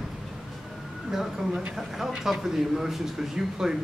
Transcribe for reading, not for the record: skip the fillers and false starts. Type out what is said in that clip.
Malcolm, how tough are the emotions? Because you played